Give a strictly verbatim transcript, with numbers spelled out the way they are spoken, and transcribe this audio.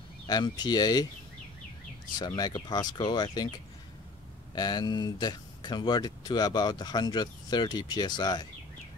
M P A, it's a megapascal, I think, and convert it to about a hundred thirty P S I.